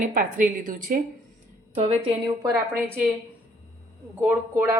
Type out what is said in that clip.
પાથરી લીધું છે. તો હવે તેની ઉપર આપણે જે ગોળ કોળા.